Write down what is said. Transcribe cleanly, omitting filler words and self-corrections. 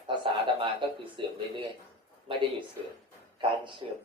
ภาษาอาตมาก็คือเสื่อมเรื่อยๆไม่ได้หยุดเสื่อม การเสื่อม